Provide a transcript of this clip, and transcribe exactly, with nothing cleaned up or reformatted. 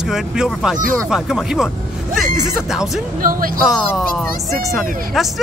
Good. Be over five. Be over five. Come on, keep going. Is this a thousand? No way. Oh, six hundred. That's still.